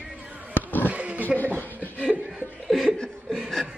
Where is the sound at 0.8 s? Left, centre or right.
Right.